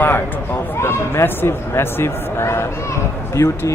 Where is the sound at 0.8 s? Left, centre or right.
Left.